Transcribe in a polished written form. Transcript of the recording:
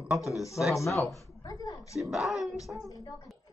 Something is sexy. Her mouth. She by himself.